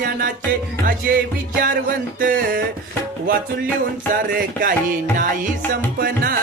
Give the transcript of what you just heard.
ज्ञानाचे असे विचारवंत, वाचून लिहून सार काही नाही संपना.